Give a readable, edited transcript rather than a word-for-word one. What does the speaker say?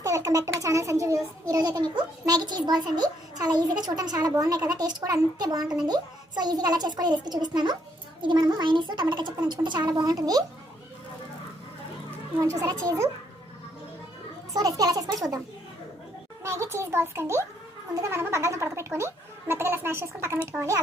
Welcome back to my channel Sanju views. ఈ రోజు అయితే మీకు Maggi cheese balls అండి. చాలా ఈజీగా చూడటానికి చాలా బాగున్నాయి కదా, టేస్ట్ కూడా అంతే బాగుంటుందండి. సో ఈజీగా ఎలా చేసుకోవాలి రెసిపీ చూపిస్తున్నాను. ఇది మనము మైనస్ టమాటా కెచప్ నంచుకుంటే చాలా బాగుంటుంది. మనం చూసారా cheese. So recipe ఎలా చేసుకోవాలో చూద్దాం. Maggi cheese balls కండి ముందుగా మనము బంగాళదుంప ఉడకపెట్టుకొని మెత్తగా ఇలా స్మాష్ చేసుకుని పక్కన పెట్టుకోవాలి.